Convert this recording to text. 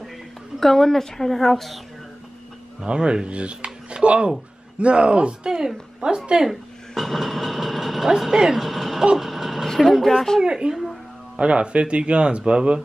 Go in the China house. I'm ready to just. Oh, no! Bust him! Bust him! Bust him! Oh! Shoot him, Josh. Don't waste all your ammo. I got 50 guns, Bubba.